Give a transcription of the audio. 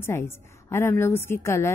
Size. और हम लोग उसकी कलर।